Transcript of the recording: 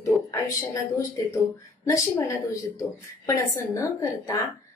आयुष्याला दोष देतो, नशिबाला दोष देतो. पण असं न करता.